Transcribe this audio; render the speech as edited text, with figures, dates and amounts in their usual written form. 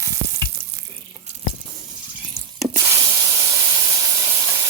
(no speech)